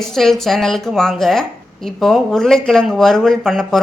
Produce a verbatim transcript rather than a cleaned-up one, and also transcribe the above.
Style சேனலுக்கு வாங்க. இப்போது உருளைக்கிழங்கு வறுவல் பண்ண போகிறோம்.